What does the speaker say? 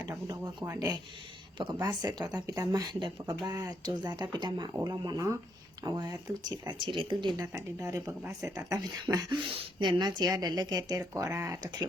ဒီပုၢ်ဒီဝဲၢ်ကိးဂၤဒဲး, ပကဘၣ်စဲးတီတၢ်ဖံးတၢ်မၤ ဒီးပကဘၣ်ကၠိစါတၢ်ဖံးတၢ်မၤအိၣ်လီၤမ့ၢ်နီၤ. အဝဲသူၣ်ဆံးသးဆံးရ့ သူၣ်ဒ့ဒီသးဒ့ဒီရ့ ပကဘၣ်စဲးတီတၢ်ဖံးတၢ်မၤ, ဒီးနီၢ်ဆံးအီၤဒီးလၢကဟဲတဲသကိးဒၣ်တချုး